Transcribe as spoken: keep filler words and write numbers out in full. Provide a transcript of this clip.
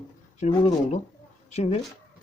Şimdi burada da oldu. Şimdi.